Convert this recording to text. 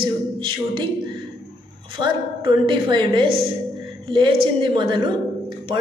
Shooting for 25 days. లేచింది మొదలు.